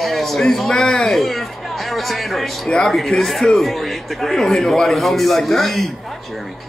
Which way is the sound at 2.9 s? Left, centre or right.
Centre.